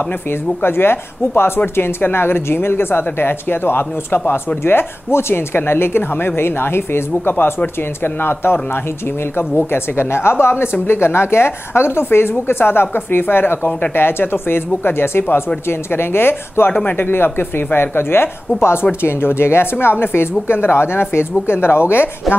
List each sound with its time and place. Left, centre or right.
0.6 s a woman's voice: left